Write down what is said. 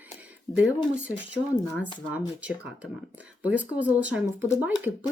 Дивимося, що нас з вами чекатиме. Обов'язково залишаємо вподобайки.